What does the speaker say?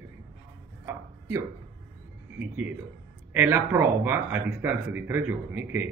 Io mi chiedo, è la prova a distanza di 3 giorni che